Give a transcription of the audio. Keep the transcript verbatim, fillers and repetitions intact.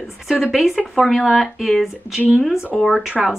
So the basic formula is jeans or trousers.